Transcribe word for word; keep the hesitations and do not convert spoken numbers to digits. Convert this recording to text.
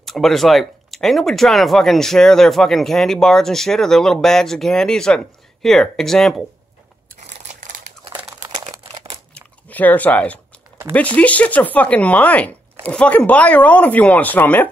But it's like, ain't nobody trying to fucking share their fucking candy bars and shit or their little bags of candy. It's like, here, example. Share size. Bitch, these shits are fucking mine. Fucking buy your own if you want some, man.